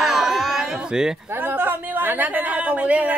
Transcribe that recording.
Sí. ¿Cuántos amigos hay?